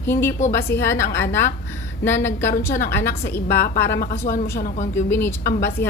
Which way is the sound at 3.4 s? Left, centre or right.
Left.